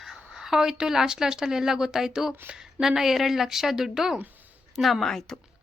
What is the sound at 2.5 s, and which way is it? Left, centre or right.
Speech, right.